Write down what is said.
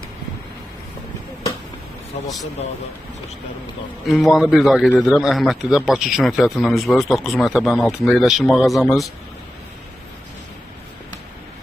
Sabahdan daha da çeşidlərim burada artar. Ünvanı bir daha qeyd edirəm. Əhmədlidə Bakı Kino Teatrından üzbəüz 9 mərtəbənin altında yerləşir mağazamız.